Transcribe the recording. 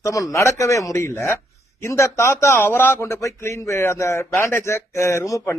சுத்தமா நடக்கவே முடியல. இந்த தாத்தா அவரா கொண்டு போய் கிளீன் அந்த பேண்டேஜை ரிமூவ் பண்ணி.